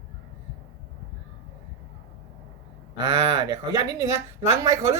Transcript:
เดี๋ยวขออนุญาตนิดนึงนะหลังไมค์ขอเรื่อง